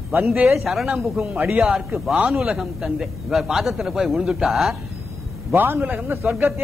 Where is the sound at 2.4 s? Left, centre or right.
Centre.